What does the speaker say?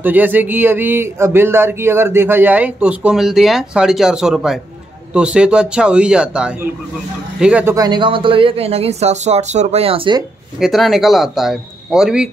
तो जैसे कि अभी बेलदार की अगर देखा जाए तो उसको मिलते हैं 450 रुपये, तो उससे तो अच्छा हो ही जाता है। बिल्कुल बिल्कुल। ठीक है, तो कहने का मतलब ये कहीं ना कहीं 700-800 रुपये यहाँ से इतना निकल आता है। और भी।